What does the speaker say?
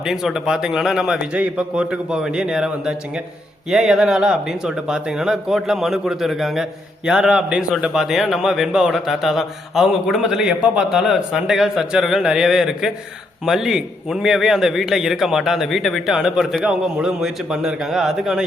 அப்படின்னு சொல்லிட்டு பார்த்தீங்கன்னா நம்ம விஜய் இப்போ கோர்ட்டுக்கு போக வேண்டிய நேரம் வந்தாச்சுங்க. ஏன் எதனால அப்படின்னு சொல்லிட்டு பார்த்தீங்கன்னா கோர்ட்டில் மனு கொடுத்துருக்காங்க. யாரா அப்படின்னு சொல்லிட்டு பார்த்தீங்கன்னா நம்ம வெண்பாவோட தாத்தா தான். அவங்க குடும்பத்தில் எப்போ பார்த்தாலும் சண்டைகள் சச்சரவுகள் நிறையவே இருக்குது. மல்லி உண்மையாகவே அந்த வீட்டில் இருக்க மாட்டான். அந்த வீட்டை விட்டு அனுப்புறதுக்கு அவங்க முழு முயற்சி பண்ணிருக்காங்க. அதுக்கான